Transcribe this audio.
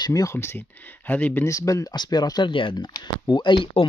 150. هذه بالنسبة لل aspirateur اللي عندنا. واي ام.